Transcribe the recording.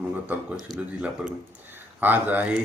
तालुका सेलू, जिल्हा परभणी. आज आहे.